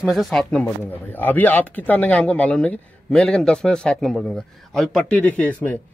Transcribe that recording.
में से 7 नंबर दूंगा भाई। अभी आप कितना देंगे हमको मालूम नहीं, मैं लेकिन 10 में से 7 नंबर दूंगा। अभी पट्टी देखिए इसमें।